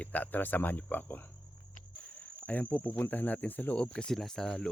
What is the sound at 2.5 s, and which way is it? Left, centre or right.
Speech, left.